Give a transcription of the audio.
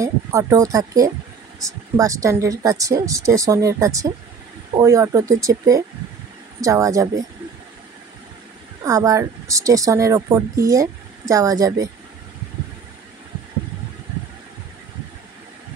Auto থাকে বাস স্ট্যান্ডের কাছে, স্টেশনের কাছে, ওই অটোতে চেপে যাওয়া যাবে। আবার স্টেশনের ওপর দিয়ে যাওয়া যাবে।